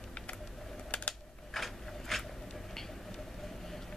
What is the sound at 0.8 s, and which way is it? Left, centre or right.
Typing, left.